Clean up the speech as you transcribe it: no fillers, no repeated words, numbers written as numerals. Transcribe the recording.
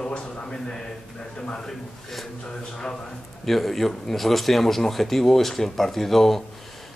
Vuestro también del tema del ritmo, que muchas veces se ha hablado también. Nosotros teníamos un objetivo, es que el partido.